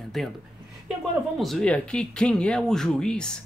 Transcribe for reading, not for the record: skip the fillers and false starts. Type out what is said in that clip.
Entendo. E agora vamos ver aqui quem é o juiz.